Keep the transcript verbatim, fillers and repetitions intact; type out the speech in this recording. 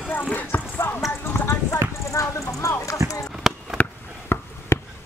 Now I'm here to the salt, might lose your eyesight, looking all in my mouth. If I stand.